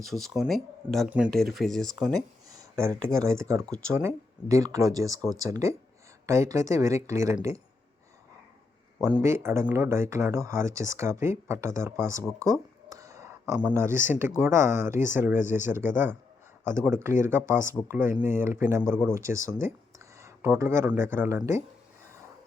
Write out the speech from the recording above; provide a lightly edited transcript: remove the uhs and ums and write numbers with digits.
చూసుకొని, document verify చేసుకొని, డైరెక్ట్గా రైతు కాడ కూర్చొని డీల్ క్లోజ్ చేసుకోవచ్చండి. టైటిల్ అయితే వెరీ క్లియర్ అండి. 1B అడంగులో డైక్లాడు, RHS copy, పట్టాదారు పాస్బుక్. మొన్న రీసెంట్గా కూడా రీసర్వే చేశారు కదా, అది కూడా క్లియర్గా పాస్బుక్లో ఎన్ని ఎల్పి నెంబర్ కూడా వచ్చేస్తుంది. టోటల్గా 2 ఎకరాలండి.